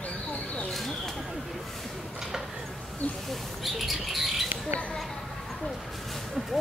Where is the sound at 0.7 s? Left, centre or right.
Centre.